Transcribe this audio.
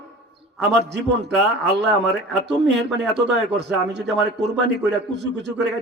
আমার জীবনটা আল্লাহ আমার এত মেহেরবানি, এত দয়া করছে, আমি যদি আমার কোরবানি করে কুচু কুচু করে।